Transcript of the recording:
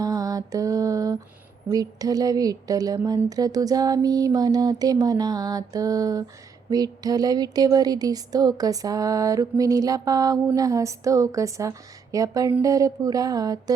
विठ्ठल विठ्ठल मंत्र तुझा मी म्हणते मनात. विठ्ठल विटेवरी दिसतो कसा, रुक्मिणीला पाहून हसतो कसा या पंढरपुरात.